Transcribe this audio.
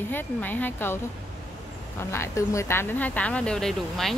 Hết máy hai cầu thôi. Còn lại từ 18 đến 28 là đều đầy đủ máy.